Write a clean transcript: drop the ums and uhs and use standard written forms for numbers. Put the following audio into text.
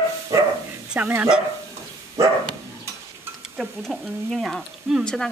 想不想吃？这补充营养。嗯，吃那个。